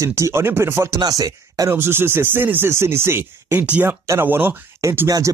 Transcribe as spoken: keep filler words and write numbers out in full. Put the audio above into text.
Nti ɔne mpanyinfoɔ tena ase ɛna wɔn nso so sɛ sɛ ne sɛ sɛ ne sɛ ntia ɛna wɔn ntumi agye.